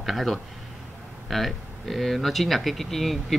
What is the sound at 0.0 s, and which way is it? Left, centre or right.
Speech, centre.